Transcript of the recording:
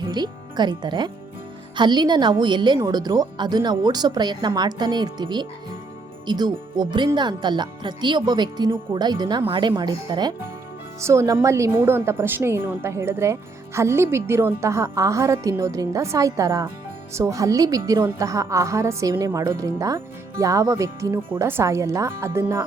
ಹೇಳಿ ಕರೀತಾರೆ. ಹಲ್ಲಿನ ನಾವು ಎಲ್ಲೇ ನೋಡಿದ್ರೂ ಅದನ್ನು ಓಡಿಸೋ ಪ್ರಯತ್ನ ಮಾಡ್ತಾನೆ ಇರ್ತೀವಿ. ಇದು ಒಬ್ಬರಿಂದ ಅಂತಲ್ಲ, ಪ್ರತಿಯೊಬ್ಬ ವ್ಯಕ್ತಿನೂ ಕೂಡ ಇದನ್ನು ಮಾಡೇ ಮಾಡಿರ್ತಾರೆ. ಸೊ ನಮ್ಮಲ್ಲಿ ಮೂಡುವಂಥ ಪ್ರಶ್ನೆ ಏನು ಅಂತ ಹೇಳಿದ್ರೆ, ಹಲ್ಲಿ ಬಿದ್ದಿರುವಂತಹ ಆಹಾರ ತಿನ್ನೋದ್ರಿಂದ ಸಾಯ್ತಾರಾ? ಸೊ ಹಲ್ಲಿ ಬಿದ್ದಿರುವಂತಹ ಆಹಾರ ಸೇವನೆ ಮಾಡೋದ್ರಿಂದ ಯಾವ ವ್ಯಕ್ತಿನೂ ಕೂಡ ಸಾಯಲ್ಲ. ಅದನ್ನು.